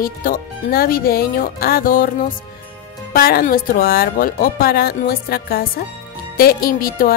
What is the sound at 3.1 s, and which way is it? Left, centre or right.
A woman's voice, left.